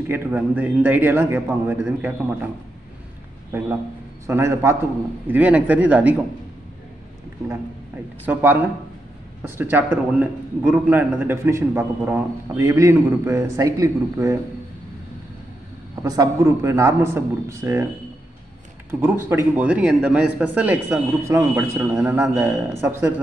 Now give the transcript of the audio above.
கேட்டிருக்காங்க. இந்த ஐடியாலாம் கேட்பாங்க, வேறு எதுவுமே கேட்க மாட்டாங்க. ஓகேங்களா? ஸோ நான் இதை பார்த்துக்கோங்க. இதுவே எனக்கு தெரிஞ்சு இது அதிகம். ஓகேங்களா? ரைட். ஸோ பாருங்கள், ஃபஸ்ட்டு சாப்டர் 1 குரூப்னா என்னது டெஃபினிஷன் பார்க்க போகிறோம். அப்புறம் எபிலியன் group, cyclic group, அப்புறம் sub group, normal sub groups. Groups படிக்கும்போது நீங்கள் இந்த மாதிரி ஸ்பெஷல் எக்ஸாம் குரூப்ஸ்லாம் படிச்சிடணும். என்னென்னா அந்த சப்செட்.